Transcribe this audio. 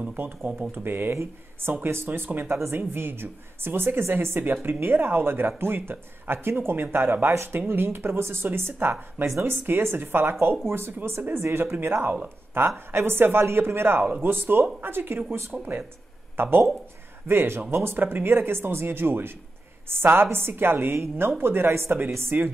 bruno.com.br. São questões comentadas em vídeo. Se você quiser receber a primeira aula gratuita, aqui no comentário abaixo tem um link para você solicitar. Mas não esqueça de falar qual curso que você deseja a primeira aula, tá? Aí você avalia a primeira aula. Gostou? Adquire o curso completo, tá bom? Vejam, vamos para a primeira questãozinha de hoje. Sabe-se que a lei não poderá estabelecer